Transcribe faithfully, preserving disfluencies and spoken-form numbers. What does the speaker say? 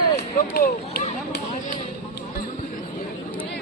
Logo.